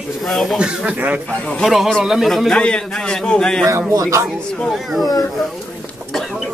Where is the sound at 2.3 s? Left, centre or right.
Centre.